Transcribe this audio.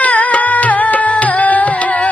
(no speech)